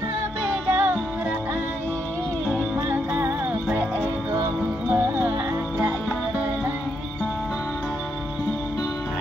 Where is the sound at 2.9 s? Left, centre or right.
Right.